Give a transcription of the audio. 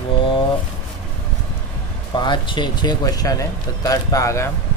वो 5 6 6 क्वेश्चन है, तो थर्ड पे आ गए हम।